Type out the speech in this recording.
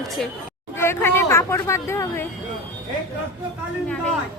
এখানে কাপড় বাঁধতে হবে।